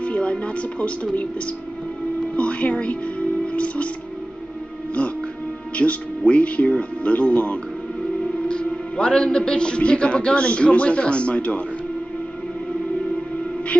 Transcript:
Feel I'm not supposed to leave this. Oh, Harry, I'm so scared. Look, just wait here a little longer. Why doesn't the bitch just pick up a gun and come with us? I find my daughter.